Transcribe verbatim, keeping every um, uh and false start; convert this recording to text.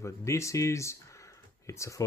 This is. It's a